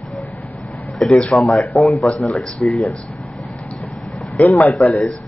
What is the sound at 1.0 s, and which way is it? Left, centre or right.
Speech, centre.